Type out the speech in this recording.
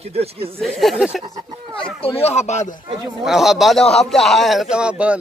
Que Deus quiser. Ai, tomei uma rabada. A rabada é um rabo de arraia, ela tá uma banda.